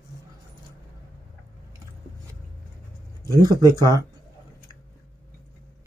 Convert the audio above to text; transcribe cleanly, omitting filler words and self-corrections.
Jadi ketika